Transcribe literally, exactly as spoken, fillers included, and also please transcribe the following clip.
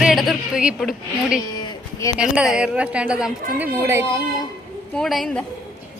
ఏడ దొరుకుతుంది ఇప్పుడు? మూడి ఎండ, ఎర్ర ఎండ చంపుతుంది. మూడైంది, మూడైందా?